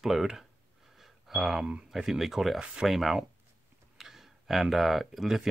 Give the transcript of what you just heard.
Explode. I think they called it a Flameout. And lithium.